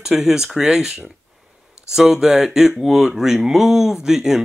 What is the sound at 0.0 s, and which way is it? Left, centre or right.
Speech, centre.